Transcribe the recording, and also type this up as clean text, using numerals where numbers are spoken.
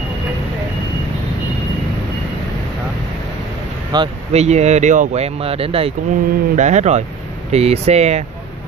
Đó. Thôi, video của em đến đây cũng đã hết rồi. Thì xe.